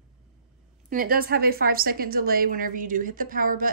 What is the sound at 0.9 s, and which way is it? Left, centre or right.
A woman's voice, right.